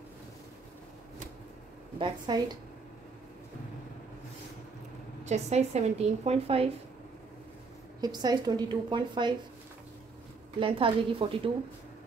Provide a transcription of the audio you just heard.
Back side, chest size 17.5, hip size 22.5, length आ जाएगी 42।